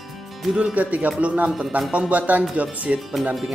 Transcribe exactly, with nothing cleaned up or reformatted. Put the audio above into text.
Judul ke tiga puluh enam tentang pembuatan job sheet pendampingan.